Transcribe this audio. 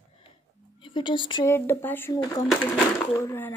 If it is straight, the passion will come pretty good and